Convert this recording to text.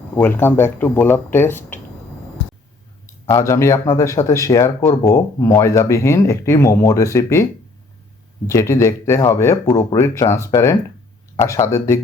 Welcome back to Bowl of Taste. আজ আমি আপনাদের সাথে শেয়ার করব ময়দাবিহীন একটি মোমো রেসিপি, যেটি দেখতে হবে পুরোপুরি ট্রান্সপ্যারেন্ট আর স্বাদের দিক।